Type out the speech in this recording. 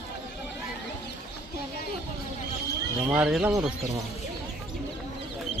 Mari lang terus.